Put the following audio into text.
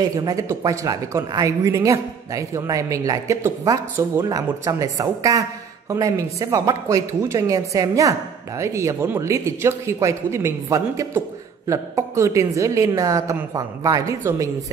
Thì hôm nay tiếp tục quay trở lại với con iWin anh em. Đấy thì hôm nay mình lại tiếp tục vác số vốn là 106k. Hôm nay mình sẽ vào bắt quay thú cho anh em xem nhá. Đấy thì vốn 1 lít thì trước khi quay thú thì mình vẫn tiếp tục lật poker trên dưới lên tầm khoảng vài lít rồi mình sẽ.